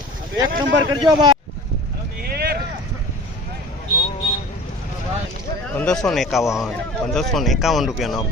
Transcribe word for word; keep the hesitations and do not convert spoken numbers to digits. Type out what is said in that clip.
એક નંબર કરજો ભાઈ. પંદરસો ને એકાવન, પંદરસો ને એકાવન રૂપિયાનો.